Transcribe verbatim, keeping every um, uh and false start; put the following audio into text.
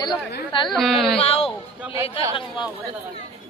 हम्म।